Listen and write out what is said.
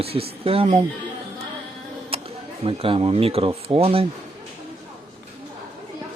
Систему. Вмикаємо мікрофони.